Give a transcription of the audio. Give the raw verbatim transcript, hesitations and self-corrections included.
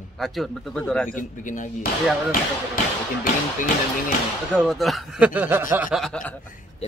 Racun, betul-betul racun. Bikin bikin lagi. Iya, betul betul betul. Bikin pingin pingin dan pingin. Betul betul.